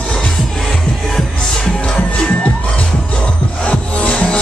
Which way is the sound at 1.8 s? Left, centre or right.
Centre.